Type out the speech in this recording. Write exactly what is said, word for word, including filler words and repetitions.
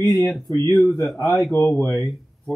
Expedient for you that I go away, for